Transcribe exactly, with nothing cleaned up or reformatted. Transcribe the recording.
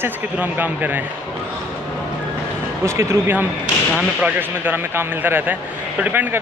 के थ्रू हम काम कर रहे हैं, उसके थ्रू भी हम हमें प्रोजेक्ट्स मिलते और हमें काम मिलता रहता है। तो डिपेंड करता।